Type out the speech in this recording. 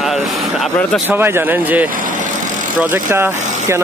আর আপনারা তো সবাই জানেন যে প্রজেক্টটা কেন।